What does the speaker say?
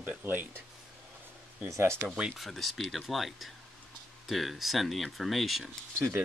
Bit late. It has to wait for the speed of light to send the information to the